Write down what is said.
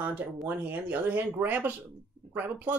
Contact one hand, the other hand, grab a plug.